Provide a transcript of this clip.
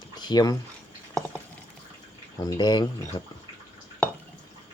เทียม หอมแดงนะครับ